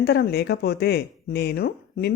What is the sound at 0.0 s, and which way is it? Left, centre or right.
Speech, left.